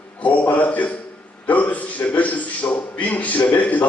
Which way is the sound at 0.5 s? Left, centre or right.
Left.